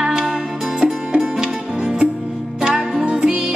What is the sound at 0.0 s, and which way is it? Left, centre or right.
Music, right.